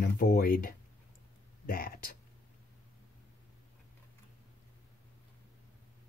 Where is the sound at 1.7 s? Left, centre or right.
Left.